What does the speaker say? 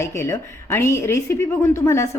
केलं आणि रेसिपी बघून तुम्हाला असं